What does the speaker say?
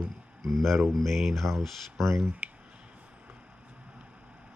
Metal main house spring.